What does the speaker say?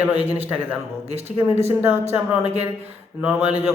কেন এই জিনিসটাকে জানবো। গ্যাস্ট্রিকের মেডিসিনটা হচ্ছে আমরা অনেকের নর্মালি যখন